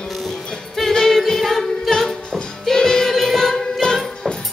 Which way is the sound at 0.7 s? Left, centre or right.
Centre.